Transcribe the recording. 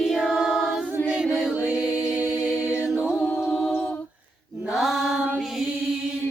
Я з ними лину на.